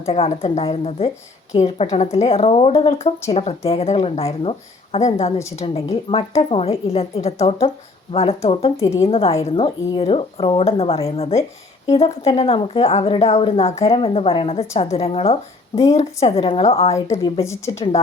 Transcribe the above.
കാലത്തുണ്ടായിരുന്നത്. കീഴ്പട്ടണത്തിലെ റോഡുകൾക്കും ചില പ്രത്യേകതകളുണ്ടായിരുന്നു. അതെന്താണെന്ന് വെച്ചിട്ടുണ്ടെങ്കിൽ മട്ടകോണിൽ ഇടത്തോട്ടും വലത്തോട്ടും തിരിയുന്നതായിരുന്നു ഈ ഒരു റോഡെന്ന് പറയുന്നത്. ഇതൊക്കെ തന്നെ നമുക്ക് അവരുടെ ആ ഒരു നഗരം എന്ന് പറയുന്നത് ചതുരങ്ങളോ ദീർഘചതുരങ്ങളോ ആയിട്ട് വിഭജിച്ചിട്ടുണ്ടായിരുന്നു.